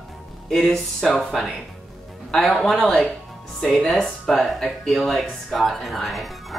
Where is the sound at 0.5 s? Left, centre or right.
Centre.